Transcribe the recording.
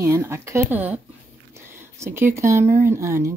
And I cut up some cucumber and onion.